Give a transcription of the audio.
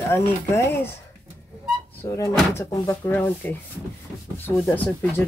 Ani guys. Sura na sa akong background kay suda sa.